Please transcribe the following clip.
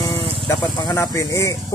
Dapat pang hanapin. Eh,